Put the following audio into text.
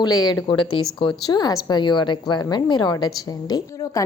Layered కూడా తీసుకోవచ్చు. As per your requirement మీరు ఆర్డర్ చేయండి. ఇందులో.